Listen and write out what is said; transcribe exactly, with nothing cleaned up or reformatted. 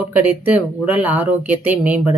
தோற்கடித்து உடல் ஆரோக்கியத்தை மேம்படுத்த.